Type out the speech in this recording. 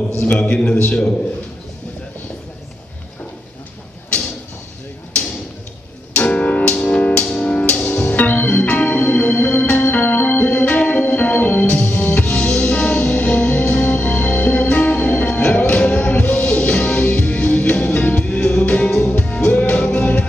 It's about getting to the show.